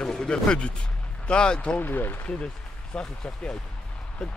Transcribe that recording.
მოხვიდე. ხედით. და თოვლი არის. ხიდ ეს სახით ჩახტი აი. და.